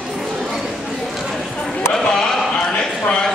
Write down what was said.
Well, Bob, our next prize.